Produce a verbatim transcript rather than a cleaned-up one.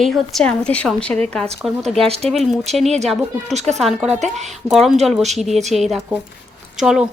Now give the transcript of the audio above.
এই হচ্ছে আমাদের সংসারের কাজকর্ম। তো গ্যাস টেবিল মুছে নিয়ে যাবো কুট্টুসকে স্নান করাতে, গরম জল বসিয়ে দিয়েছি, এই দেখো। চলো।